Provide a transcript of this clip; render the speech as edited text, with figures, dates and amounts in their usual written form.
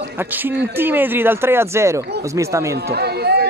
A centimetri dal 3-0 lo smistamento.